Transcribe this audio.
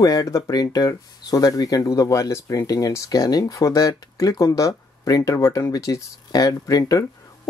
Add the printer so that we can do the wireless printing and scanning. For that, click on the printer button, which is add printer.